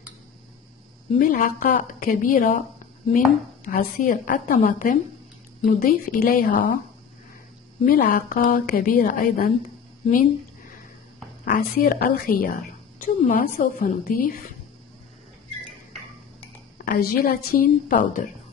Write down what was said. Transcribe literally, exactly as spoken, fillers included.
ملعقة كبيرة من عصير الطماطم، نضيف إليها ملعقة كبيرة أيضا من عصير الخيار، ثم سوف نضيف ال gelatin powder.